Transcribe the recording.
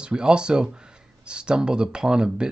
We also stumbled upon a bit